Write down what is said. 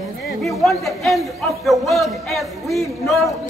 We want the end of the world as we know.